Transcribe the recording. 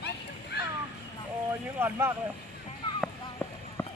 โอ้ยิงอ่อนมากเลย